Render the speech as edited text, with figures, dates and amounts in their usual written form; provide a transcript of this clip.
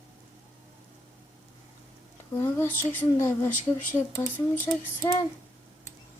Buna basacaksın, daha başka bir şey basmayacaksın.